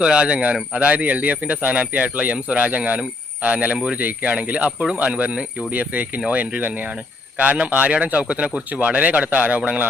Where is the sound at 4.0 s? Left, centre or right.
Right.